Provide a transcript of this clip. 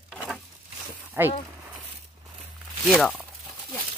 Hey, get off. Yeah.